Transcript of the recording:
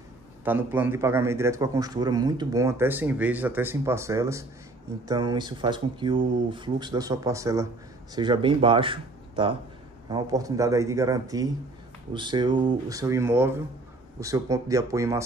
Tá no plano de pagamento direto com a Construra, muito bom, até 100 vezes, até 100 parcelas. Então isso faz com que o fluxo da sua parcela seja bem baixo, tá? É uma oportunidade aí de garantir o seu imóvel, o seu ponto de apoio em Maceió.